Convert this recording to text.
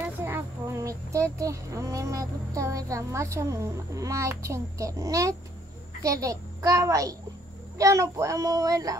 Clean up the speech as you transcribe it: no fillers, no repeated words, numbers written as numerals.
Gracias por mi tete. A mí me gusta ver la marcha. Mi mamá echa internet, se le acaba y ya no podemos ver la.